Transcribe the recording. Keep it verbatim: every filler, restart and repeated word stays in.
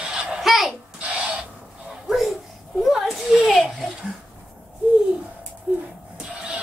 Hey! What's it?